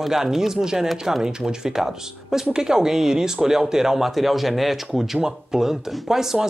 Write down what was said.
Organismos geneticamente modificados. Mas por que que alguém iria escolher alterar o material genético de uma planta? Quais são as